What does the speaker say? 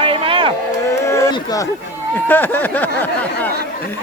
มา